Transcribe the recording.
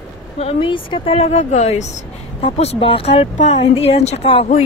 Ma-amaze ka talaga, guys. Tapos bakal pa. Hindi yan siya kahoy.